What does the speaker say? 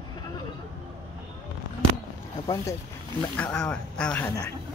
阿幫隻拗拗啊，拗痕啊！